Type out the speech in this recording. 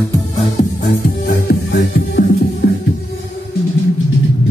(no speech)